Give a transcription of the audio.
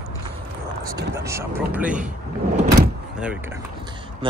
Let's get that shut properly. There we go.